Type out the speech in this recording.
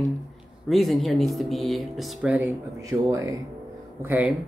Reason here needs to be the spreading of joy, okay?